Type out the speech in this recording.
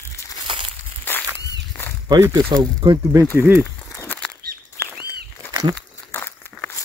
Aí, pessoal, o canto do bem TV.